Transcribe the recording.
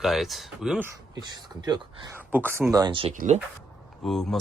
Gayet uyunur. Hiç sıkıntı yok. Bu kısım da aynı şekilde. Bu